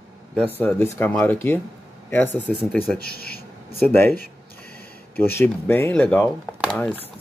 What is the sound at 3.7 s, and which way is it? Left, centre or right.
Speech, centre.